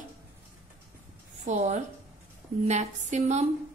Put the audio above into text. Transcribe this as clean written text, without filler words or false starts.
For maximum.